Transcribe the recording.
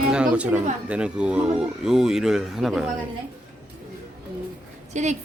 화장한 것처럼 되는 요 일을 하나 봐요. Silig.